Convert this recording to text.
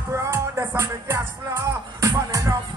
Bro, that's how me cash flow. Money enough.